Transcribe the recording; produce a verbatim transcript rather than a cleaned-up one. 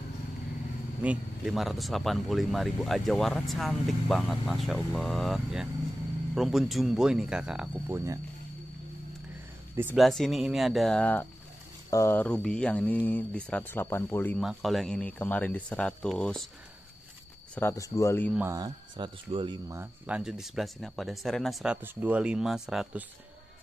Nih lima ratus delapan puluh lima ribu aja, warna cantik banget, Masya Allah ya. Rumpun jumbo ini kakak aku punya. Di sebelah sini ini ada uh, ruby yang ini di seratus delapan puluh lima, kalau yang ini kemarin di seratus, seratus dua puluh lima, seratus dua puluh lima. Lanjut di sebelah sini aku ada Serena seratus dua puluh lima, seratus.